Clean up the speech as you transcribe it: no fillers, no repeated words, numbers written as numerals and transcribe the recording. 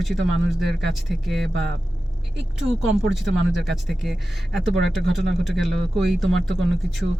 পরিচিত মানুষদের কাছ থেকে বা একটু কম পরিচিত মানুষদের কাছ থেকে এত বড় একটা ঘটনা ঘটে গেল, কই তোমার তো কোনো কিছু।